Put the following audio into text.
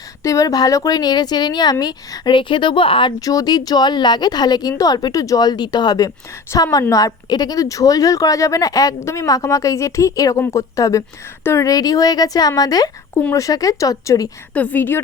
তো এবার ভালো করে নেড়ে চেড়ে নিয়ে আমি রেখে দেবো। আর যদি জল লাগে তাহলে কিন্তু অল্প একটু জল দিতে হবে, সামান্য। আর এটা কিন্তু ঝোল ঝোল করা যাবে না, একদমই মাখা মাখা, এই যে ঠিক এরকম করতে হবে। তো রেডি হয়ে গেছে আমাদের কুমড়ো শাকের চচ্চড়ি। তো ভিডিও।